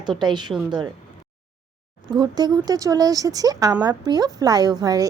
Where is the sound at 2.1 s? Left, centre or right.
Centre.